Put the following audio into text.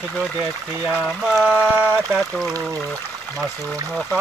لو دیت قیامت ہتو معصومو۔